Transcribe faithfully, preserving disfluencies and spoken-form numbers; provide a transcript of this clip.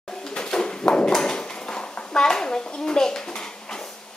ปลาเหมือนกินเบ็ด